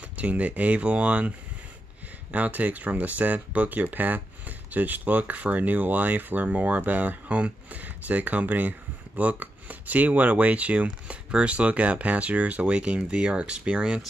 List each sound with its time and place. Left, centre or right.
0.2 s speech: right
2.3 s speech: right